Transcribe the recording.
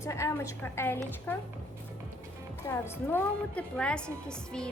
Це емочка, елічка. Так, знову теплесенький світ.